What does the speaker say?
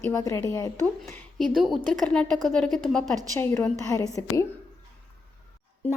ಇವಾಗ ರೆಡಿ ಆಯಿತು. ಇದು ಉತ್ತರ ಕರ್ನಾಟಕದವ್ರಿಗೆ ತುಂಬ ಪರಿಚಯ ಇರುವಂತಹ ರೆಸಿಪಿ.